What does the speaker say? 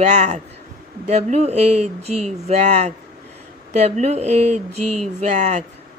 Wag, W A G wag, W A G wag.